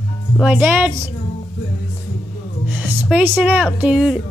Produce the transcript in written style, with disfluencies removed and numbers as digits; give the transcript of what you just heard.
My dad's spacing out, dude.